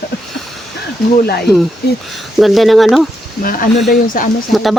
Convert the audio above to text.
Gulay. Ganda ng ano, Ano daw yung sa ano sa Mataba.